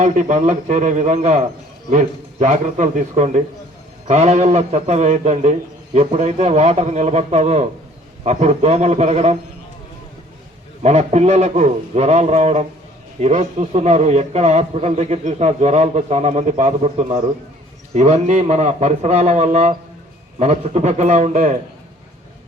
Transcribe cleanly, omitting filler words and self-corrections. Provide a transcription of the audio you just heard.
బండ్లకు చేరే విధంగా మీరు జాగ్రత్తలు తీసుకోండి. కాలువల్లో చెత్త వేయొద్దండి. ఎప్పుడైతే వాటర్ నిలబడతాదో అప్పుడు దోమలు పెరగడం, మన పిల్లలకు జ్వరాలు రావడం. ఈరోజు చూస్తున్నారు, ఎక్కడ హాస్పిటల్ దగ్గర చూసినా జ్వరాలతో చాలా మంది బాధపడుతున్నారు. ఇవన్నీ మన పరిసరాల వల్ల, మన చుట్టుపక్కల ఉండే.